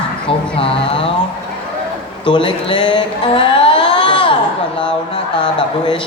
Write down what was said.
ขาวๆตัวเล็ก เอ ๆ อ สูงกว่าเราหน้าตาแบบดูเอ